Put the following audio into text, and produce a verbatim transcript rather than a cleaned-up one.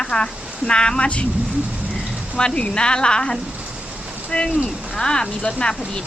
นะคะ น้ำมาถึง มาถึงหน้าร้าน ซึ่งอ่ามีรถมาพอดี